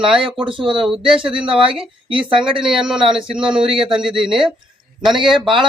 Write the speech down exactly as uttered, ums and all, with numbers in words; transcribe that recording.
ನ್ಯಾಯ ಕೊಡಿಸುವುದರ ಉದ್ದೇಶದಿಂದವಾಗಿ ಈ ಸಂಘಟನೆಯನ್ನು ನಾನು ಸಿಂಧನೂರಿಗೆ ತಂದಿದ್ದೀನಿ. ನನಗೆ ಬಹಳ.